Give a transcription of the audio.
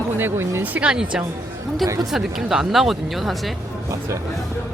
보내고 있는 시간이죠. 헌팅포차 느낌도 안 나거든요, 사실. 맞아요.